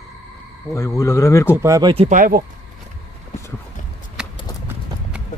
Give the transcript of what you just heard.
भाई वो लग रहा है मेरे को। छिपाया भाई, छिपाया वो।